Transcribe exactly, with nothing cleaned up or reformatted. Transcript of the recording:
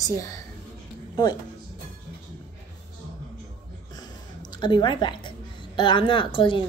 See ya. Oh, wait. I'll be right back. Uh, I'm not closing.